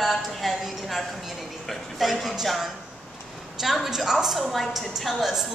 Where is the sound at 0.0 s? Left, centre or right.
Centre.